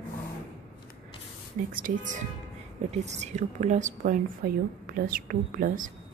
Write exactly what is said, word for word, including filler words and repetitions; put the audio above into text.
Next is it is zero plus point five plus two plus.